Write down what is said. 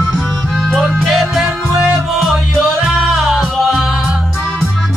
Porque de nuevo lloraba.